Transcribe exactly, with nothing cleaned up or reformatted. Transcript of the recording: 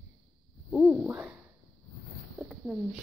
Ooh, look at them.